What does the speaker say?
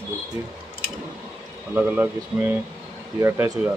देखिए अलग अलग इसमें ये अटैच हो जाता।